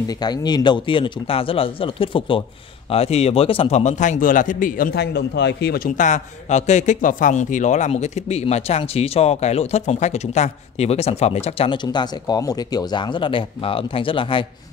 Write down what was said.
Thì cái nhìn đầu tiên là chúng ta rất là thuyết phục rồi. Đấy, thì với cái sản phẩm âm thanh vừa là thiết bị âm thanh, đồng thời khi mà chúng ta kê kích vào phòng thì nó là một cái thiết bị mà trang trí cho cái nội thất phòng khách của chúng ta. Thì với cái sản phẩm này chắc chắn là chúng ta sẽ có một cái kiểu dáng rất là đẹp mà âm thanh rất là hay.